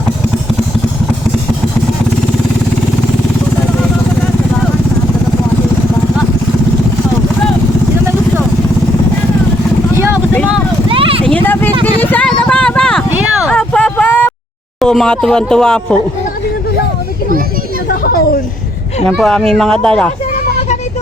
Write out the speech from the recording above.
Sino may gusto? Iyo, gusto mo? Inyo na, bilisan na baba! Iyo! Apa, apa! Po, mga tuwan-tuwa po. Yan po aming mga dala.